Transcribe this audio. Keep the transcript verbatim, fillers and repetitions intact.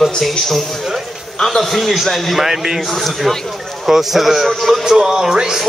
Zehn Stunden an der Finishline Mine being close to the Look to our race.